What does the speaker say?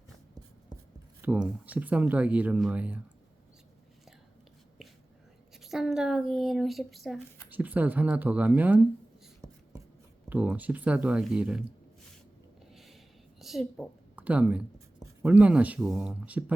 또 13 더하기 1은 뭐예요? 13 더하기 1은 14. 14에서 하나 더 가면 또 14 더하기 1은 15. 그 다음에 얼마나 쉬워. 18.